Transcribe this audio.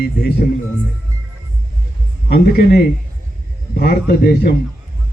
ఈ దేశంలో ఉన్నాయి. అందుకనే భారతదేశం.